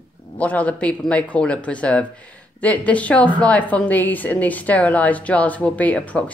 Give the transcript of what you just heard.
What other people may call a preserve. The shelf life on these in these sterilised jars will be approximately.